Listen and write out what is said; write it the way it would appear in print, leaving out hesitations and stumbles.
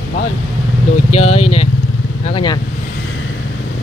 Có đồ chơi nè đó cả nhà.